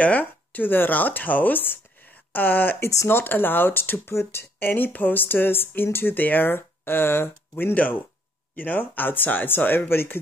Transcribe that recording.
To the Rathaus, it's not allowed to put any posters into their window, you know, outside, so everybody could.